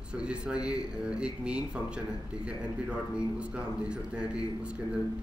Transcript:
सो जिस तरह ये एक मीन फंक्शन है, ठीक है, np.mean, उसका हम देख सकते हैं कि उसके अंदर।